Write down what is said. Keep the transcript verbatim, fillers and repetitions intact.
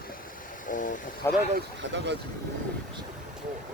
어, 다 닫아가지고, 닫아가지고 혹시 뭐.